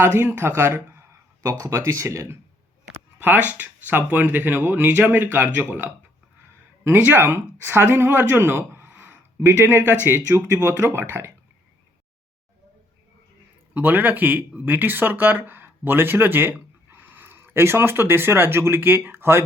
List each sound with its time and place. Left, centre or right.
0.0 s speech: right
3.2 s speech: right
13.7 s speech: right